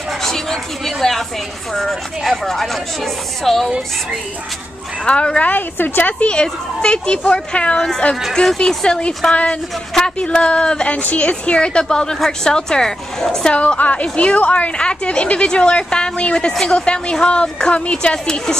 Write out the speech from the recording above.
She will keep you laughing forever. I don't. She's so sweet. All right, so Jessie is 54 pounds of goofy, silly fun, happy love, and she is here at the Baldwin Park Shelter. So if you are an active individual or family with a single family home, come meet Jessie because